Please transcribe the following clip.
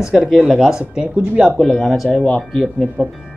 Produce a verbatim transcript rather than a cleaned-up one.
करके लगा सकते हैं। कुछ भी आपको लगाना चाहे वो आपकी अपने पर।